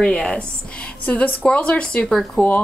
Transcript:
So the squirrels are super cool.